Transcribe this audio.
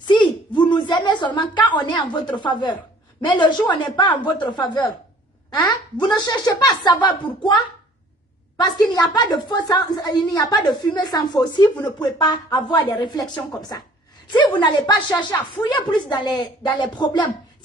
Si vous nous aimez seulement quand on est en votre faveur, mais le jour où on n'est pas en votre faveur, hein, vous ne cherchez pas à savoir pourquoi. Parce qu'il n'y a pas de feu sans, il n'y a pas de fumée sans feu. Si vous ne pouvez pas avoir des réflexions comme ça, si vous n'allez pas chercher à fouiller plus dans les problèmes.